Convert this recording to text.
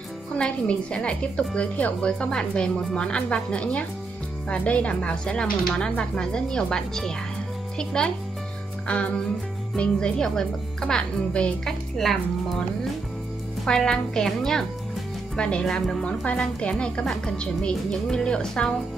Hôm nay thì mình sẽ lại tiếp tục giới thiệu với các bạn về một món ăn vặt nữa nhé. Và đây đảm bảo sẽ là một món ăn vặt mà rất nhiều bạn trẻ thích đấy. Mình giới thiệu với các bạn về cách làm món khoai lang kén nhé. Và để làm được món khoai lang kén này, các bạn cần chuẩn bị những nguyên liệu sau.